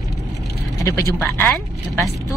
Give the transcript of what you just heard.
Ada perjumpaan. Lepas tu.